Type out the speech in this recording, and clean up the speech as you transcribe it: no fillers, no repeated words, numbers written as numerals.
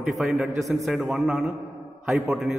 45-ന്റെ adjacent side 1 ആണ്, hypotenuse.